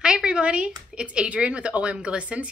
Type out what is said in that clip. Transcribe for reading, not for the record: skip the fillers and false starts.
Hi everybody, it's Adrienne with OM Glistens.